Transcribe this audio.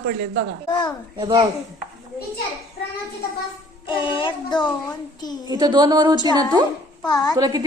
पडलेत बघा. हे बघ. एक, दोन, तीन. इथं दोन वर होती ना तू? पाच. तुला किती?